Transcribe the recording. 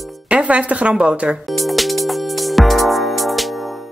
En 50 gram boter.